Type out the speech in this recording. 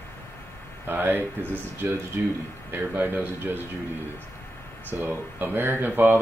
Alright, because this is Judge Judy. Everybody knows who Judge Judy is. So, American Father.